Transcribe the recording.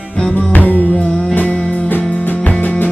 I'm alright.